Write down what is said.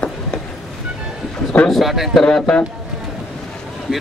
School start అయిన తర్వాత.